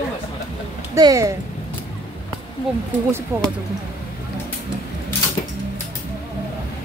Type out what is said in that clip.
네. 한번 보고 싶어가지고.